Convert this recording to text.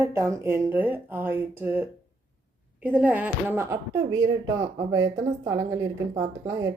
என்று ஆயிற்று. இதில் நம்ம அட்ட வீரட்டம் அப்போ எத்தனை ஸ்தலங்கள் இருக்குன்னு பார்த்துக்கலாம்.